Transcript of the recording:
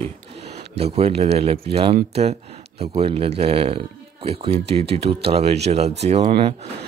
Da quelle delle piante, da quelle e quindi di tutta la vegetazione.